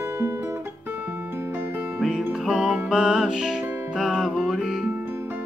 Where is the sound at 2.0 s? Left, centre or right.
Centre.